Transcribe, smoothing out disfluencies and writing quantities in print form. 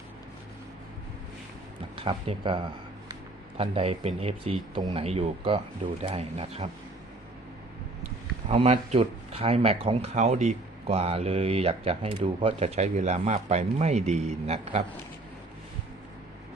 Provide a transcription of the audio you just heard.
นะครับนี่ก็ ท่านใดเป็น FC ตรงไหนอยู่ก็ดูได้นะครับ เอามาจุดไคลแม็กของเขาดีกว่าเลยอยากจะให้ดูเพราะจะใช้เวลามากไปไม่ดีนะครับ